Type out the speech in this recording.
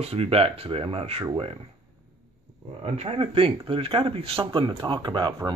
To be back today. I'm not sure when. I'm trying to think. There's got to be something to talk about for a